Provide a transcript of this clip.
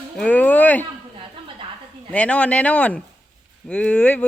เอ้ย แน่นอน แน่นอน เอ้ย